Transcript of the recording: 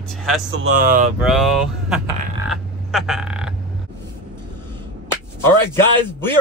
Tesla, bro. All right, guys, we